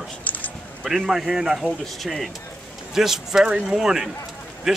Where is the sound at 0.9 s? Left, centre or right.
Centre.